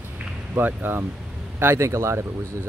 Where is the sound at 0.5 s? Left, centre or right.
Right.